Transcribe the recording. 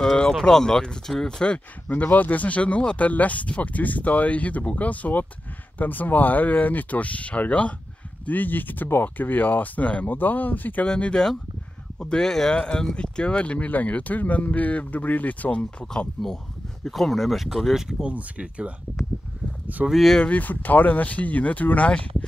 Og planlagt tur før. Men det var det som skjedde nå, at jeg leste faktisk da i hytteboka, så at dem som var her nyttårshelga, de gikk tilbake via Snøheim. Og da fikk jeg den ideen. Og det er en ikke veldig mye lengre tur, men det blir litt sånn på kanten nå. Vi kommer ned i mørket, og vi ønsker ikke det. Så vi tar denne fine turen her.